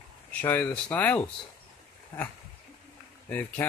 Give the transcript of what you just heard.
Show you the snails. They've come.